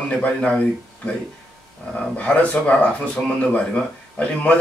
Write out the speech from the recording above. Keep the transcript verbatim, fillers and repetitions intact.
नेपाली नागरिकलाई भारतसँग आफ्नो सम्बन्ध बारेमा अलि मजा।